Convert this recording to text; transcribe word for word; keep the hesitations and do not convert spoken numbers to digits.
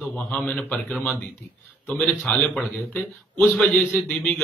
तो वहां मैंने परिक्रमा दी थी, तो मेरे छाले पड़ गए थे, उस वजह से धीमी।